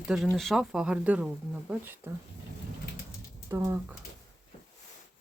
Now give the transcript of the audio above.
Даже не шафа, а гардеробна, бачите? Так.